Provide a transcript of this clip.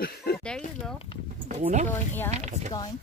There you go. It's going. Yeah, it's going.